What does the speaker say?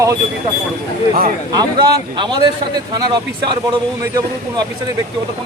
সহযোগিতা করব। আমরা আমাদের সাথে থানার অফিসার, বড়বাবু, মেজবাবু, কোনো অফিসারের ব্যক্তিগত কোনো।